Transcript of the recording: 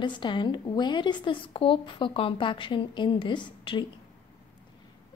Understand where is the scope for compaction in this tree.